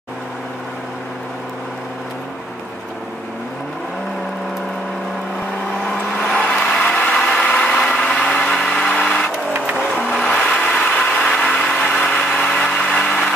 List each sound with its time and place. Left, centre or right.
5.9 s vehicle: centre
10.4 s vehicle: centre
11.3 s a sound: centre
12.0 s vehicle: centre